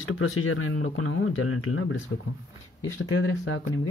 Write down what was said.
ಇಷ್ಟು ಪ್ರೊಸೀಜರ್ನ ಏನು ಮಾಡಬೇಕು, ನಾವು ಜರ್ನಲ್ ಎಂಟ್ರಿನ ಬಿಡಿಸ್ಬೇಕು. ಇಷ್ಟು ತಿಳಿದ್ರೆ ಸಾಕು ನಿಮಗೆ.